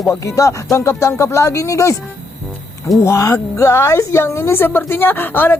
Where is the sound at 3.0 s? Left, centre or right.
Left.